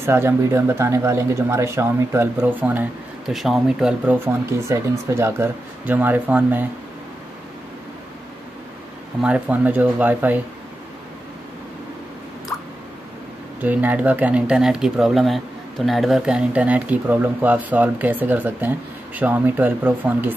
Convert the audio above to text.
आज हम वीडियो में बताने वाले हैं कि जो हमारा Xiaomi 12 Pro phone है, तो Xiaomi 12 Pro phone की सेटिंग्स पे जाकर जो हमारे फ़ोन में जो वाईफाई जो network and internet की प्रॉब्लम है, तो network and internet की प्रॉब्लम को आप सॉल्व कैसे कर सकते हैं Xiaomi 12 Pro phone की।